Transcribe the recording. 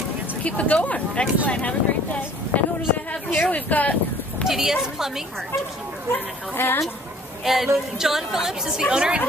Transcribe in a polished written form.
Keep it going. Excellent. Have a great day. And who do we have here? We've got DDS Plumbing. And John Phillips is the owner, and